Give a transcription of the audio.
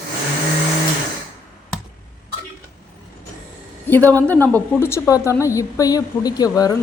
இதை வந்து நம்ம பிடிச்சி பார்த்தோன்னா இப்போயே பிடிக்க வரும்.